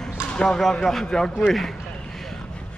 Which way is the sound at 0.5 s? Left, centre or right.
Centre.